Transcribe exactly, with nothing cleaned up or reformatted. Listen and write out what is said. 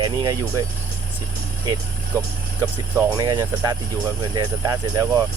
นี่ก็อยู่ก็สิบเอ็ดกับกับสิบสองนี่ก็ยังสตาร์ทติดอยู่ครับเพื่อนแต่สตาร์ทเสร็จแล้วก็